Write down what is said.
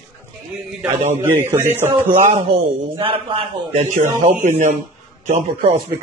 You don't. I don't get it because it's a plot hole. It's not a plot hole. That you're helping them jump across.